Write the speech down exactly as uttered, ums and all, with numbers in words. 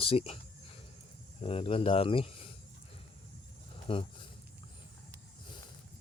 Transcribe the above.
Uh, di ba, ang dami. Hmm.